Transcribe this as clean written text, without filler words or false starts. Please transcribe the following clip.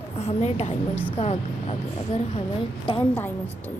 हमें डायमंड्स का अगर हमें 10 डायमंड्स तो।